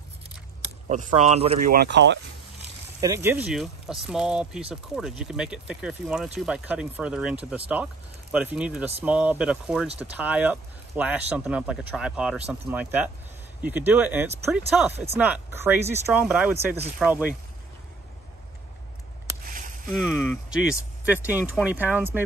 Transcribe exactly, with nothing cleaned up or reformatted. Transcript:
or the frond, whatever you want to call it. And it gives you a small piece of cordage. You can make it thicker if you wanted to by cutting further into the stalk. But if you needed a small bit of cordage to tie up, lash something up like a tripod or something like that, you could do it. And it's pretty tough. It's not crazy strong, but I would say this is probably, mm, geez, fifteen, twenty pounds maybe.